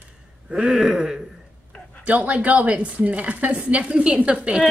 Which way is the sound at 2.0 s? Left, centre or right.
Right.